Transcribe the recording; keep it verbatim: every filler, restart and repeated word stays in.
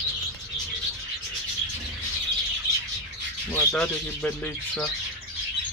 Guardate che bellezza.